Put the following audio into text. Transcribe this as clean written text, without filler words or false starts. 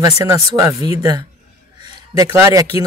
Vai ser na sua vida. Declare aqui.